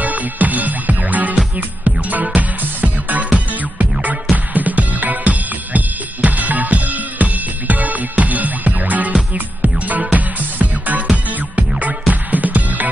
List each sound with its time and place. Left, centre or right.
0.0 s music: right